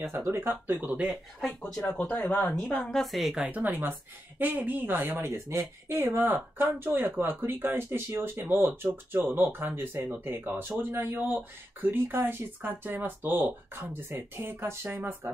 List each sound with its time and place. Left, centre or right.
0.1 s speech: right
1.5 s speech: centre
2.0 s speech: left
2.6 s speech: centre
3.4 s speech: right
6.1 s speech: right